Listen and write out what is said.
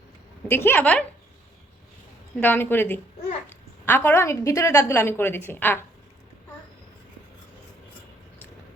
দেখি আবার দাও, আমি করে দিই। আ করো, আমি ভিতরের দাঁতগুলো আমি করে দিচ্ছি। আ।